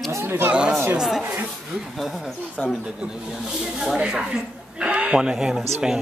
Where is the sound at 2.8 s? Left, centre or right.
Centre.